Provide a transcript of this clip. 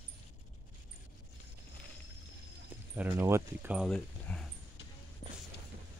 I don't know what they call it.